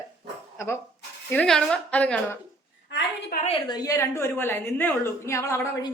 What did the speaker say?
അപ്പോൾ ഇതും കാണുക, അതും കാണുക. ആരും ഇനി പറയരുത് ഈ രണ്ടും ഒരുപോലെ നിന്നേ ഉള്ളൂ. ഇനി അവൾ അവിടെ വഴി.